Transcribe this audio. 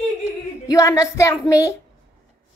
You understand me?